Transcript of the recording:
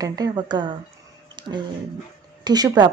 అంటే ఒక tissue paper.